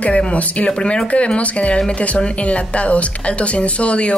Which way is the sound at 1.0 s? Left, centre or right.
Left.